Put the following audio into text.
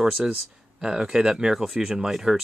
Sources. Okay, that Miracle Fusion might hurt.